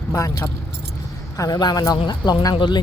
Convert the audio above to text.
บ้านครับ พาแม่บ้านมาลองนั่งรถเล่น。